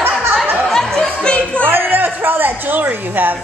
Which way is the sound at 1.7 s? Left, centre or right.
Right.